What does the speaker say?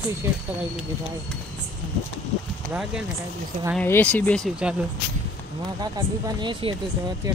Set કરાવી લીધી ભાઈ, લાગે ને કાયદેસર. અહીંયા એસી બેસી ચાલુ. મારા કાકા દુકાન એસી હતી તો અત્યારે.